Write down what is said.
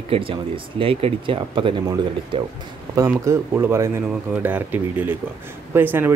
അടിച്ചാൽ മതി. ലൈക്ക് അടിച്ചാൽ അപ്പം തന്നെ എമൗണ്ട് ക്രെഡിറ്റ് ആവും. അപ്പോൾ നമുക്ക് കൂടുതൽ പറയുന്നതിന് നമുക്ക് ഡയറക്റ്റ് വീഡിയോയിലേക്ക് പോകാം. അപ്പോൾ.